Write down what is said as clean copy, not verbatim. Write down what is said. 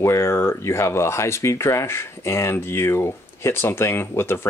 where you have a high-speed crash and you hit something with the